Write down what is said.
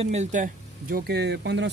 मिलता है जो कि 15।